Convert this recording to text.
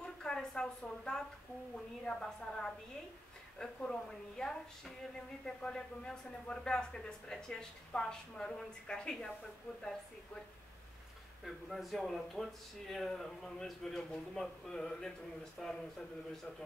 Care s-au soldat cu unirea Basarabiei cu România și îl invit pe colegul meu să ne vorbească despre acești pași mărunți care i-a făcut, dar sigur. Bună ziua la toți! Mă numesc Viorel Bolduma, lector universitar, Universitatea Pedagogică.